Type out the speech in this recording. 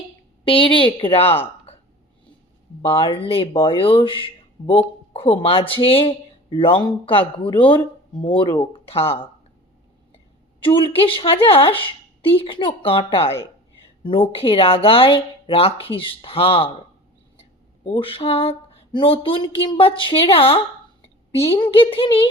পেরেক রাখ। বাড়লে বয়স বক্ষ মাঝে লঙ্কা গুঁড়োর মোড়ক থাক। চুলকে সাজাস তীক্ষ্ণ কাঁটায়, নখের আগায় রাখিস ধার। পোশাক নতুন কিংবা ছেঁড়া, পিন গেঁথে নিস।